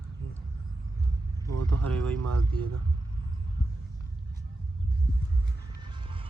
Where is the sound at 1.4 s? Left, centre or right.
Right.